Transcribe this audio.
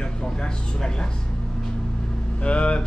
Longtemps sur la glace?